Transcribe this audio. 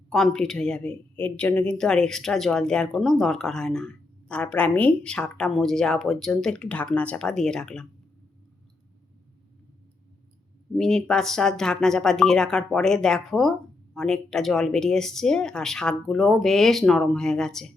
Complete হয়ে যাবে। এর জন্য কিন্তু আর এক্সট্রা জল দেওয়ার কোনো দরকার হয় না। তারপরে আমি শাকটা মজে যাওয়া পর্যন্ত একটু ঢাকনা চাপা দিয়ে রাখলাম। মিনিট 5-7 ঢাকনা চাপা দিয়ে রাখার পরে দেখো অনেকটা জল বেরিয়ে এসছে আর শাকগুলোও বেশ নরম হয়ে গেছে।